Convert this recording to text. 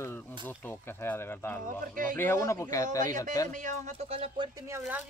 Un susto que sea de verdad. No, porque lo aflige uno porque te eriza el pelo. Me llevaban a tocar la puerta y me hablaban.